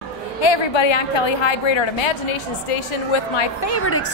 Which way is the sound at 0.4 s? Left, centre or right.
Left.